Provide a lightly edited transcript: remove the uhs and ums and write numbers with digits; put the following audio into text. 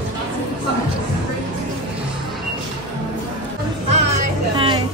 Hi.